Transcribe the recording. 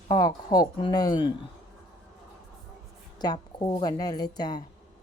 ออก61จับคู่กันได้เลยจ้า